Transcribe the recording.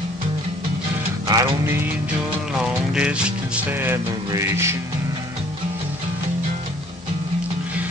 I don't need your long distance admiration.